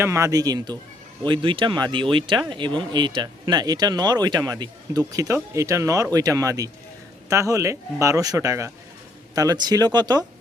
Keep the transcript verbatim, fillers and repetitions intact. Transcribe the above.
মাদি কিন্তু, ওই দুইটা মাদি, ওইটা এবং এইটা, না এটা নর ওইটা মাদি, দুঃখিত, এটা নর ওইটা মাদি। তাহলে বারোশো টাকা। তাহলে ছিল কত?